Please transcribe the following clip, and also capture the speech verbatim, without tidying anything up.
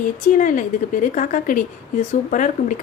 எச்சியெல்லாம் இல்லை, இதுக்கு பேர் காக்கா கடி. இது சூப்பராக இருக்கும். இப்படி.